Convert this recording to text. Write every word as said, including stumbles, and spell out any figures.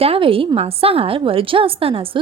त्यावेळी मांसाहार वर्ज्य असताना.